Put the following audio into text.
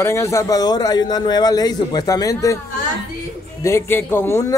Ahora en El Salvador hay una nueva ley, supuestamente, de que con